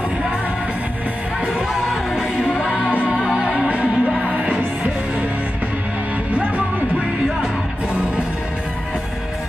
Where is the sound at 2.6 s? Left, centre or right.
Right.